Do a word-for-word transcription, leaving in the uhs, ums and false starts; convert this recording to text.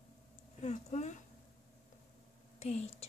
Acum, pe aici.